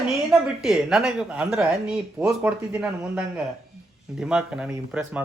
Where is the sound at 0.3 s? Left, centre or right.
Centre.